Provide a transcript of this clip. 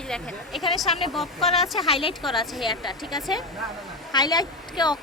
দেখেন, এখানে সামনে বব করা আছে, হাইলাইট করা আছে হেয়ারটা, ঠিক আছে? হাইলাইটকে।